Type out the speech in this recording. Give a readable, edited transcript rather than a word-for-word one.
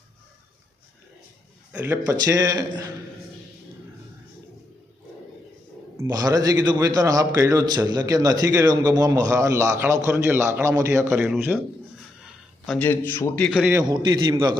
એટલે પછી મહારાજે કીધું કે ભાઈ, તને હાફ કર્યો જ છે. એટલે કે નથી કર્યો. એમ કે હું આ લાકડા ખરું, જે લાકડામાંથી આ કરેલું છે અને જે સોટી ખરી એ હોટીથી એમ.